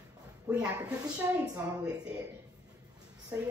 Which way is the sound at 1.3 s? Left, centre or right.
Centre.